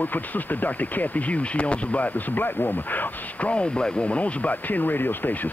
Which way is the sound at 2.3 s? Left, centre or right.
Left.